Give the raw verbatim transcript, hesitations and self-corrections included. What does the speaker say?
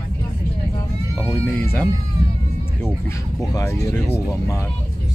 Ahogy nézem, jó kis bokáig érő hó van már.